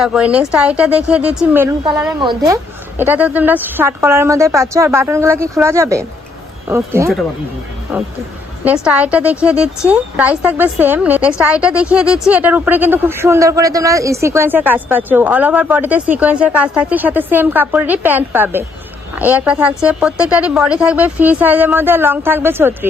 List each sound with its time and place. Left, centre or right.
0.0 s a woman's voice: centre
8.6 s a woman's voice: centre